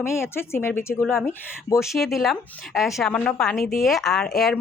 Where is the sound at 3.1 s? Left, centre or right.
Centre.